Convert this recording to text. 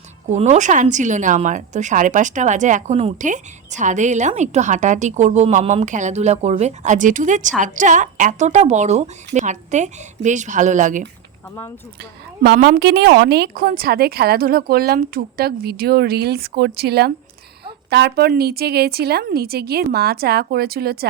কোনো শান ছিল না আমার। তো 5:30 বাজে এখন উঠে ছাদে এলাম, একটু হাঁটাহাঁটি করব, মামাম খেলাধুলা করবে। আর জেঠুদের ছাদটা এতটা বড়, হাঁটতে বেশ ভালো লাগে। মামামকে নিয়ে অনেকক্ষণ ছাদে খেলাধুলা করলাম, টুকটাক ভিডিও রিলস করছিলাম। তারপর নিচে গিয়েছিলাম, নিচে গিয়ে মা চা করেছিল, চা।